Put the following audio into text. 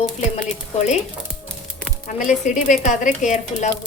ಫ್ಲೇಮಲ್ಲಿ ಇಟ್ಕೊಳ್ಳಿ. ಆಮೇಲೆ ಸಿಡಿಬೇಕಾದ್ರೆ ಕೇರ್ಫುಲ್ಲಾಗಿ.